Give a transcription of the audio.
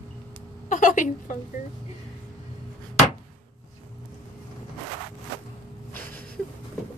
Oh, you fucker.